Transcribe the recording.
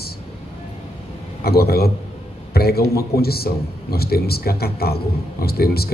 Agora, ela prega uma condição, nós temos que acatá-lo, nós temos que